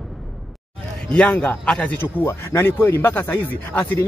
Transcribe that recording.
Yanga atazichukua, na ni kweli mpaka saa hizi asilimia.